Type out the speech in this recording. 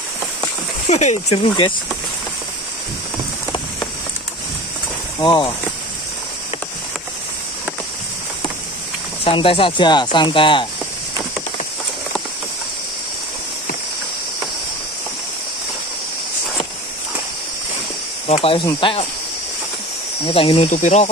Jeru, guys. Oh. Santai saja, santai. Rokoknya entek. Aku tak nutupi rokok.